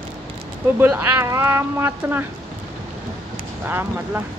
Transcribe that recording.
Heubeul amat cenah. Amat lah.